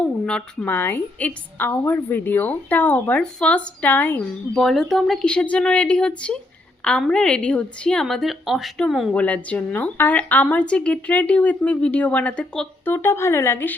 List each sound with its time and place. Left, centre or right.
0.0 s a sound: centre
0.7 s a woman's voice: left
4.5 s speech: centre
5.2 s a woman's voice: centre
8.0 s speech: centre
9.1 s a woman's voice: centre
12.8 s speech: left